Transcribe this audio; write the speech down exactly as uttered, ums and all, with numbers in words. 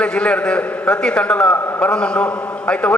ಜಿಲ್ಲೆ ಹಿಡ್ದು ಪ್ರತಿ ತಂಡಲ ಬರೋದುಂಡು. ಆಯ್ತು.